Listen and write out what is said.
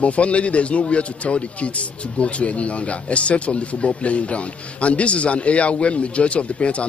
But unfortunately, there's nowhere to tell the kids to go to any longer, except from the football playing ground. And this is an area where majority of the parents are.